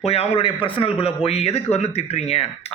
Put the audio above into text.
போய் அவங்களுடைய பர்சனல்குள்ளே போய் எதுக்கு வந்து திட்டுறீங்க?